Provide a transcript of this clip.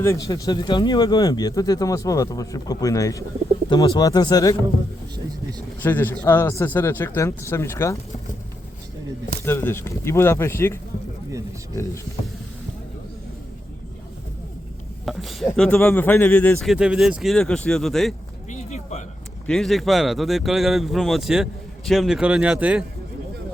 Cztery miłe gołębie. Tutaj to ma słowa, to szybko powinno iść. To ma słowa, ten serek? 6 dyszek. 6 dyszek. A sereczek ten, samiczka? 4 dyszki. 4 dyszki. I Budapeścik? 2 dyszki. Dwie dyszki. To mamy fajne wiedeńskie. Te wiedeńskie ile kosztują tutaj? 5 dych para. 5 dych para. Tutaj kolega robi promocję. Ciemny koroniaty.